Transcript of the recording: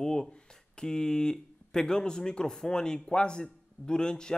Que pegamos o microfone quase durante a